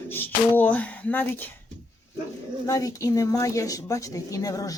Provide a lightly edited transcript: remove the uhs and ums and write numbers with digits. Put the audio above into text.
Що навіть і немає, бачите, який неврожай.